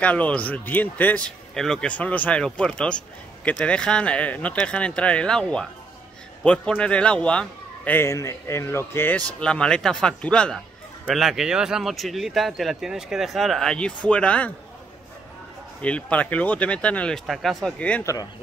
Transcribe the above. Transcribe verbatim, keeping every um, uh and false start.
Los dientes en lo que son los aeropuertos, que te dejan, eh, no te dejan entrar el agua. Puedes poner el agua en, en lo que es la maleta facturada, pero en la que llevas la mochilita te la tienes que dejar allí fuera y para que luego te metan el estacazo aquí dentro.